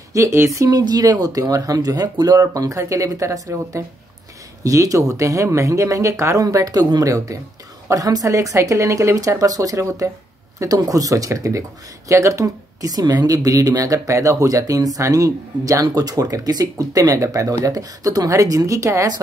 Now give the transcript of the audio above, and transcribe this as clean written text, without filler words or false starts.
ये एसी में जी रहे होते हैं और हम जो है कूलर और पंखा के लिए भी तरस रहे होते हैं। ये जो होते हैं महंगे महंगे कारों में बैठ के घूम रहे होते हैं और हम साले एक साइकिल लेने के लिए भी चार बार सोच रहे होते हैं। नहीं, तुम खुद सोच करके देखो कि अगर तुम किसी महंगे ब्रीड में अगर पैदा हो जाते, इंसानी जान को छोड़कर किसी कुत्ते में अगर पैदा हो जाते, तो तुम्हारी जिंदगी क्या ऐश।